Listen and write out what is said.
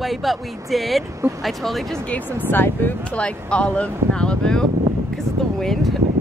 Way, but we did. I totally just gave some side boob to all of Malibu because of the wind.